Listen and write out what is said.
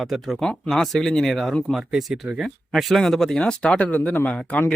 பார்த்துட்டு இருக்கோம். நான் சிவில் இன்ஜினியர் அருண்குமார் பேசிகிட்டு இருக்கேன். ஆக்சுவலாக வந்து பார்த்தீங்கன்னா ஸ்டார்டர் வந்து நம்ம கான்கிரீட்.